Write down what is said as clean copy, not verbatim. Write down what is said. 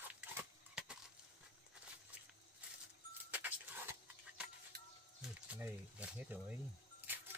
Cái này gần hết rồi.